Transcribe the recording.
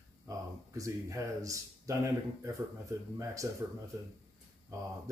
Because he has dynamic effort method, max effort method.